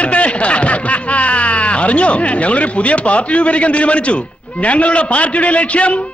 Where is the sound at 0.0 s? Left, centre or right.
Left.